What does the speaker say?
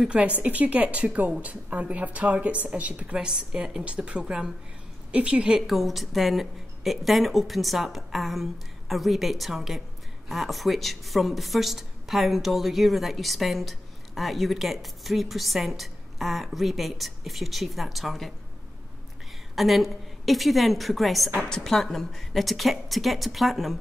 Progress, if you get to gold, and we have targets as you progress into the programme, if you hit gold, then it then opens up a rebate target, of which from the first pound, dollar, euro that you spend, you would get 3% rebate if you achieve that target. And then if you then progress up to platinum, now to get to platinum,